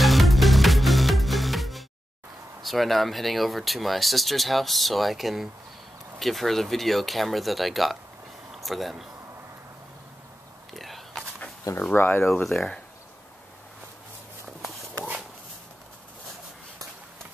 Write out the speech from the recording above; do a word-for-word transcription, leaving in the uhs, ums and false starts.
So right now I'm heading over to my sister's house so I can give her the video camera that I got for them. Yeah. I'm gonna ride over there.